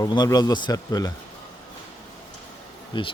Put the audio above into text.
Bunlar biraz da sert böyle. Değişik.